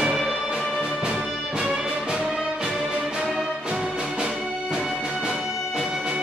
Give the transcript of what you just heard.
(no speech)